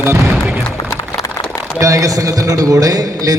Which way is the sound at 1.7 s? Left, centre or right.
Right.